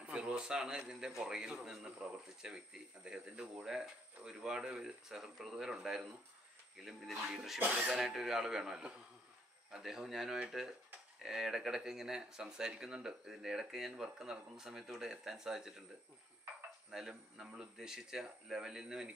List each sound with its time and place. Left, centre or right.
0.0 s speech: centre
7.6 s speech: centre
7.9 s speech: centre
16.9 s speech: centre